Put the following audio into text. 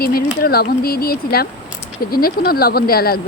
ডিমের ভিতরে লবণ দিয়ে দিয়েছিলাম, সেজন্য কোনো লবণ দেওয়া লাগবে।